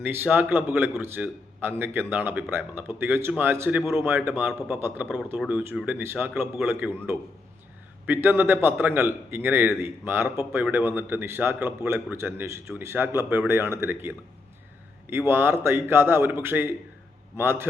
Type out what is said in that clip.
നിശാ ക്ലബ്ബുകളെക്കുറിച്ച് അങ്ങക്ക് എന്താണ് അഭിപ്രായം എന്ന്. അപ്പോൾ തികച്ചും ആശ്ചര്യപൂർവ്വമായിട്ട് മാർപ്പാപ്പ പത്രപ്രവർത്തകരോട് ചോദിച്ചു, ഇവിടെ നിശാ ക്ലബ്ബുകളൊക്കെ ഉണ്ടോ? പിറ്റന്നത്തെ പത്രങ്ങൾ ഇങ്ങനെ എഴുതി, മാർപ്പാപ്പ ഇവിടെ വന്നിട്ട് നിശാ ക്ലബ്ബുകളെക്കുറിച്ച് അന്വേഷിച്ചു, നിശാ ക്ലബ്ബ് എവിടെയാണ് തിരക്കിയെന്ന്. ഈ വാർത്ത, ഈ കഥ ഒരുപക്ഷെ മാധ്യമ